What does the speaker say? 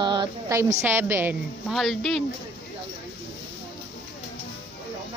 Times 7. Mahal din.